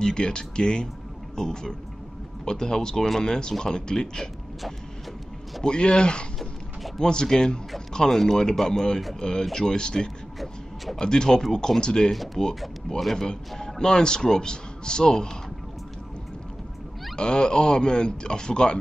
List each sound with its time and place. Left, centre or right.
0.0 s speech: left
5.6 s speech: left
17.2 s speech: left